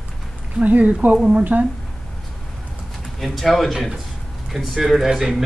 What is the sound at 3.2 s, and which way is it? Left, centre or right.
Speech, centre.